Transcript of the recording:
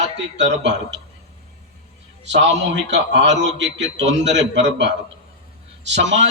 ತರಬಾರದು, ಸಾಮೂಹಿಕ ಆರೋಗ್ಯಕ್ಕೆ ತೊಂದರೆ ಬರಬಾರದು, ಸಮಾಜ.